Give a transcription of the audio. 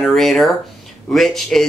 Generator, which is